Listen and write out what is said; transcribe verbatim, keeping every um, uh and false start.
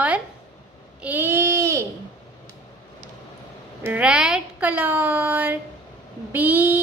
A. Red color B.